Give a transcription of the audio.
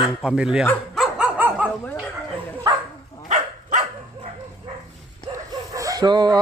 Pamilya. So,